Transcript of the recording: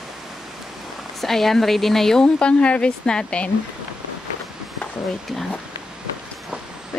So, ayan, ready na yung pang-harvest natin. So, wait lang.